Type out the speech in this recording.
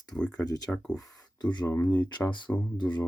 Dwójka dzieciaków, dużo mniej czasu, dużo